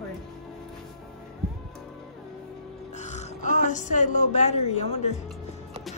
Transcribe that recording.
Oh, I said low battery. I wonder.